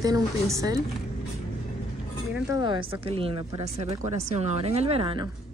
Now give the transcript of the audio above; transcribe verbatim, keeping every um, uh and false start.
Tiene un pincel. Miren todo esto, qué lindo para hacer decoración ahora en el verano.